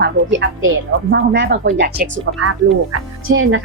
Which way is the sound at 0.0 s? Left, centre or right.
Right.